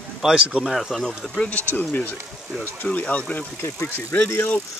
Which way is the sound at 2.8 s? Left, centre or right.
Left.